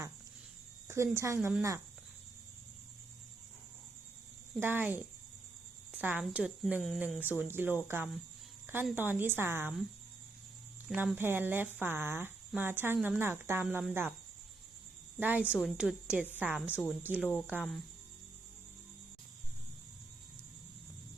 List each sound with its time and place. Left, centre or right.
0.9 s speech: centre
4.6 s a woman's voice: centre
10.8 s speech: centre
15.2 s a woman's voice: centre